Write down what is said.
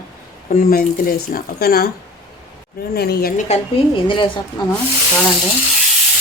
కొన్ని మెంతులు వేసిన, ఓకేనా? ఇప్పుడు నేను ఇవన్నీ కలిపి ఇందులో వేసేస్తున్నాను చూడండి.